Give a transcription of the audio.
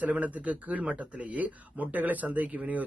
செலவினத்துக்கு கீழ் மட்டத்திலேயே முட்டைகளை சந்தைக்கு விநியோகித்து.